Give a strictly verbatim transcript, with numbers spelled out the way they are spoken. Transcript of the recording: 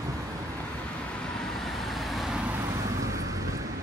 (no speech)